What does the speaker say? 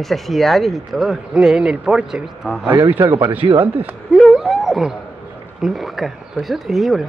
Necesidades y todo, en el porche, ¿viste? Ajá. ¿Había visto algo parecido antes? No, nunca. Por eso te digo.